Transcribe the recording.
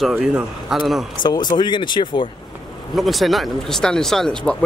So, you know, I don't know. So who are you going to cheer for? I'm not going to say nothing. I'm going to stand in silence. But